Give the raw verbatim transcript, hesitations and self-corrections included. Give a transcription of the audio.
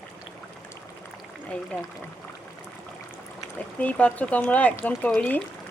এই দেখো, দেখতেই পাচ্ছ তোমরা, একদম তৈরি।